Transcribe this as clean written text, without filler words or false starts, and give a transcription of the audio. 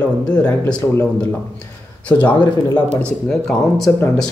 வந்து ரேங்க் லிஸ்ட்டில் உள்ளே வந்துடலாம். ஸோ ஜாகிரஃபி நல்லா படிச்சுக்கோங்க, கான்செப்ட் அண்டர்ஸ்டாண்ட்.